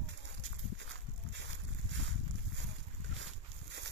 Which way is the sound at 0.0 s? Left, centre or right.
Right.